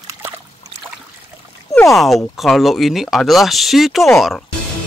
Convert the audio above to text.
Wow, kalau ini adalah si Thor.